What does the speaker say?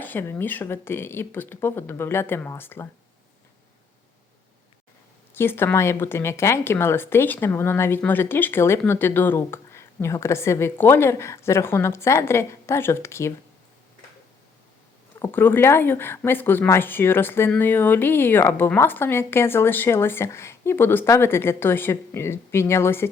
Вимішувати і поступово додати масло. Тісто має бути м'якеньким, еластичним, воно навіть може трішки липнути до рук. В нього красивий колір за рахунок цедри та жовтків. Округляю, миску змащую рослинною олією або маслом, яке залишилося, і буду ставити для того, щоб піднялося.